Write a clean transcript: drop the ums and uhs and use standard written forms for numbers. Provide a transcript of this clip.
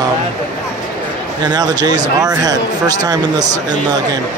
And now the Jays are ahead. First time in the game.